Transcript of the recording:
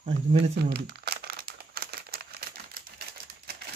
ಇದು ಮೆಣಸಿನ ಹುಡಿ.